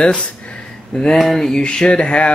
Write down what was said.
This, then you should have